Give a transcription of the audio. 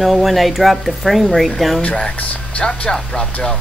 Know when I dropped the frame rate down. Tracks. Chop chop, Prompto.